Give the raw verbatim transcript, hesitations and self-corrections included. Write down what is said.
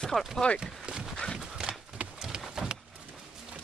Caught a pike.